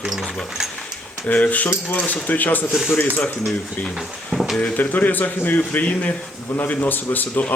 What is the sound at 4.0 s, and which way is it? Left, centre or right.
Speech, centre.